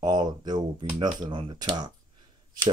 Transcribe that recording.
There will be nothing on the top except